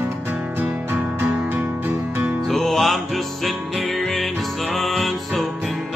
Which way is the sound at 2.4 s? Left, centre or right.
Centre.